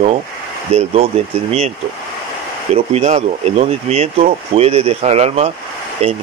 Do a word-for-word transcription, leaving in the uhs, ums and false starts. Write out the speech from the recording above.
Del don de entendimiento. Pero cuidado, el don de entendimiento puede dejar el alma en